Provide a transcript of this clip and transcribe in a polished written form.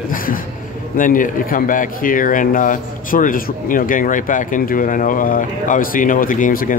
And then you come back here and sort of just, getting right back into it. I know, obviously, you know what the game's against.